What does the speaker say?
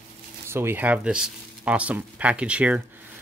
So we have this awesome package here.